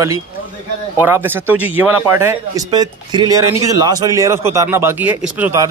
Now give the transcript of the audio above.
वाली। और आप देख सकते हो जी ये वाला पार्ट है, इस पे 3 लेयर यानी कि जो लास्ट वाली लेयर है उसको उतारना बाकी है, इस पे उतार।